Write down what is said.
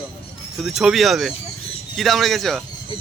শুধু ছবি হবে। কি দাম রেখেছো?